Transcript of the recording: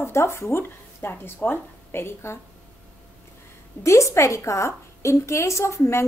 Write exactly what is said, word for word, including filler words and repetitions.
Of the fruit, that is called pericarp. This pericarp, in case of mango